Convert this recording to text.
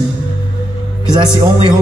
Because that's the only hope.